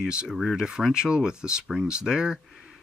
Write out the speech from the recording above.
Use a rear differential with the springs there.